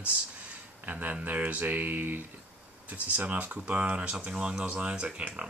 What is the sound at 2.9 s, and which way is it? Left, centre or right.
Speech, right.